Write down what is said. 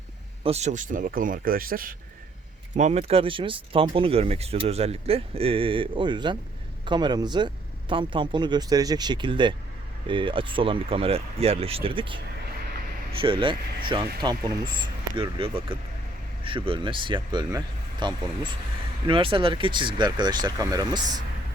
Nasıl çalıştığına bakalım arkadaşlar. Muhammed kardeşimiz tamponu görmek istiyordu özellikle. O yüzden kameramızı tam tamponu gösterecek şekilde açısı olan bir kamera yerleştirdik. Şöyle şu an tamponumuz görülüyor. Bakın şu bölme siyah bölme tamponumuz. Universal hareket çizgili arkadaşlar kameramız.